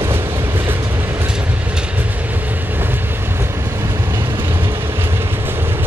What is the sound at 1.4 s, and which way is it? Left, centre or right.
Train, right.